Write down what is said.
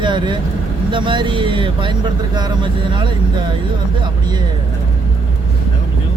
இந்த மாதிரி பயன்படுத்துறதுக்கு ஆரம்பிச்சதுனால இந்த இது வந்து அப்படியே.